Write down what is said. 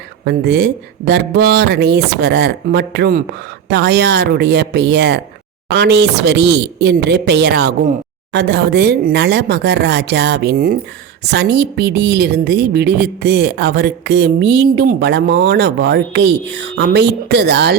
தர்பாரண்யேஸ்வரர் மற்றும் தாயாருடைய பெயர் பிராணேஸ்வரி என்று பெயராகும். அதாவது நளமகாராஜாவின் சனி பிடியிலிருந்து விடுவித்து அவருக்கு மீண்டும் பலமான வாழ்க்கை அமைத்ததால்.